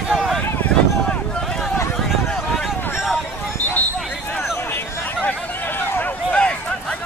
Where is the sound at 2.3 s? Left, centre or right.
Centre.